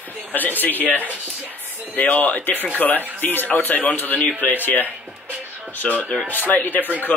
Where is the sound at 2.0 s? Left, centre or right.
Left.